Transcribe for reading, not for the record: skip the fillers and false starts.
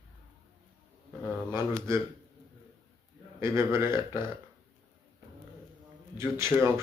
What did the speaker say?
মানুষদের এই ব্যাপারে একটা জুৎসই অংশ।